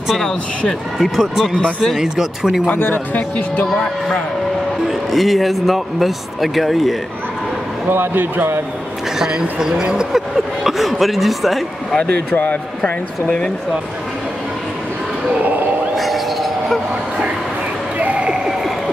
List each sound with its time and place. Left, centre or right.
0.1 s speech: centre
1.1 s a man's voice: centre
1.5 s speech: centre
2.0 s speech: centre
2.6 s speech: left
4.8 s a man's voice: centre
7.9 s speech: right
9.2 s speech: centre
12.3 s speech: left
16.0 s a sound: centre
17.9 s a sound: right